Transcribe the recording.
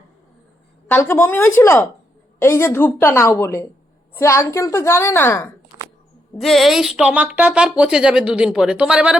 কালকে বমি হয়েছিল, এই যে ধূপটা নাও বলে। সে আঙ্কেল তো জানে না যে এই স্টমাকটা তার পচে যাবে দুদিন পরে। তোমার এবারে।